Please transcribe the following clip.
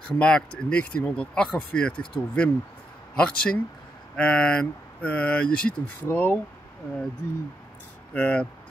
Gemaakt in 1948 door Wim Hartsing. En je ziet een vrouw die.